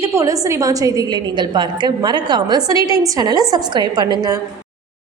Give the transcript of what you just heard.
இது போல சினிமா செய்திகளை நீங்கள் பார்க்க மறக்காம சினி டைம்ஸ் சேனலை சப்ஸ்கிரைப் பண்ணுங்க.